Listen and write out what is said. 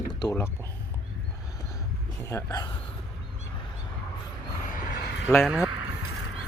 ประตูล็อก นี่ฮะ แลนครับ